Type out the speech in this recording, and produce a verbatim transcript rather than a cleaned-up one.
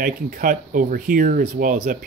I can cut over here as well as up